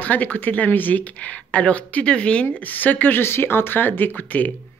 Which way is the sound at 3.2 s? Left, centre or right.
Left.